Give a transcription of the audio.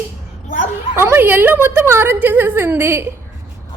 అమ్మ, ఎల్లో మొత్తం ఆరెంజ్ చేసేసింది.